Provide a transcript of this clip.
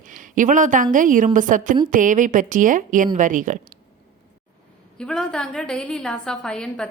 இவ்வளோ தாங்க இரும்பு சத்தின் தேவை பற்றிய என் வரிகள். இவ்வளோ தாங்க daily loss of iron.